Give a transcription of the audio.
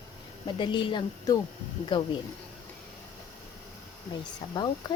Madali lang to gawin. May sabaw ka.